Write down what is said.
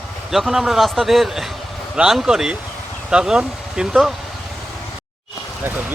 যখন আমরা রাস্তা দিয়ে রান করি তখন কিন্তু দেখো।